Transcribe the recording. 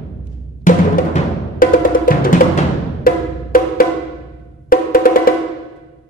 (no speech)